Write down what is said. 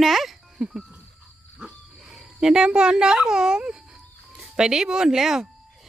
นะ อย่าทำพรน้องผม ไปดิบุญเร็ว